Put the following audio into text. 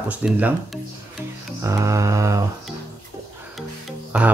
Din lang.